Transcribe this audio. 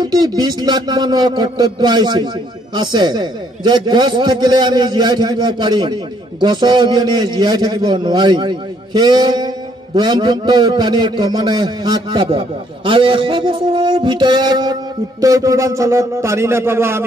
কোটি 20 লাখ মানুহৰ কৰ্তব্য আছে যে গছ থাকিলে আমি জীয়াই থাকিব পাৰিম, গছৰ অবিহনে জীয়াই থাকিব নোৱাৰিম। সেয়ে ব্ৰহ্মপুত্ৰৰ পানী ক্ৰমান্বয়ে হ্ৰাস পাব আৰু 100 বছৰৰ ভিতৰত উত্তৰ পূৰ্বাঞ্চলত পানী নাপাব আমি।